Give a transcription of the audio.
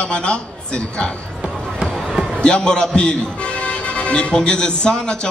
Na serikali. Jambo la pili, nipongeze sana.